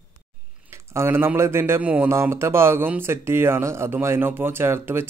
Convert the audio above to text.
അങ്ങനെ നമ്മൾ ഇതിന്റെ മൂന്നാമത്തെ ഭാഗവും സെറ്റ് ചെയ്യാണ്. അതും അതിനൊപ്പം ചേർത്ത് വെച്ച്.